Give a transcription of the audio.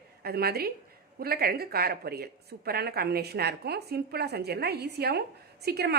அது மாதிரி உருளைக்கிழங்கு கார பொரியல் சூப்பரான காம்பினேஷனாக இருக்கும். சிம்பிளாக செஞ்சிடலாம், ஈஸியாகவும் சீக்கிரமாக.